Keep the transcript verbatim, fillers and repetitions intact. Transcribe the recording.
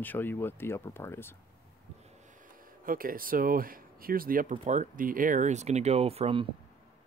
Show you what the upper part is. Okay, so here's the upper part. The air is gonna go from